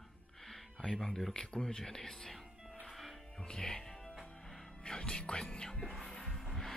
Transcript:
아이 방도 이렇게 꾸며줘야 되겠어요. 여기에 별도 있거든요.